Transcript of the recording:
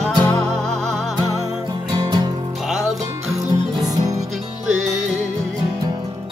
Таланхан зүүдэлээ.